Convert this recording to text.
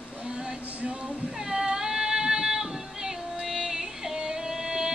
What so proudly we hailed.